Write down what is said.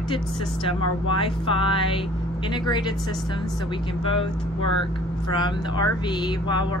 System, our Wi-Fi integrated system, so we can both work from the RV while we're